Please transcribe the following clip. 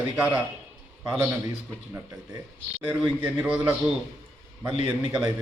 అధికార పాలన తీసుకొచ్చినట్టయితే ఇంకెన్ని రోజులకు మళ్ళీ ఎన్నికలు అయితే.